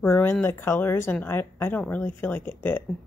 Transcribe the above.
ruin the colors, and I don't really feel like it did.